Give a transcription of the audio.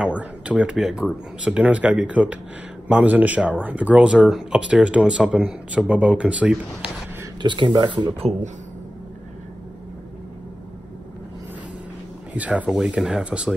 Hour till we have to be at group. So dinner's got to get cooked. Mama's in the shower. The girls are upstairs doing something so Bobo can sleep. Just came back from the pool. He's half awake and half asleep.